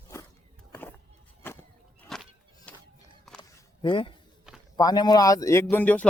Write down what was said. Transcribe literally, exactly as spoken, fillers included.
हे पाण्यामुळे आज एक दोन दिवस.